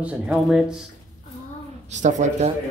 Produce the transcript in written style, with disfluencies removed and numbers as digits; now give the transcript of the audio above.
And helmets, stuff like that.